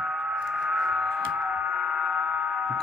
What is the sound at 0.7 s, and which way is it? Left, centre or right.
Music, centre.